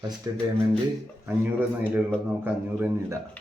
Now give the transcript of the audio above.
First payment 500 എന്ന ഇതിലുള്ളത് നമുക്ക് 500 തന്നെ ഇടാം.